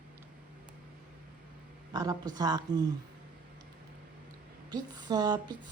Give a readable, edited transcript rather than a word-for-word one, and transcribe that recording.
Para po sa aking pizza, pizza.